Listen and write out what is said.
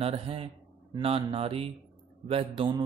नर हैं ना नारी, वह दोनों।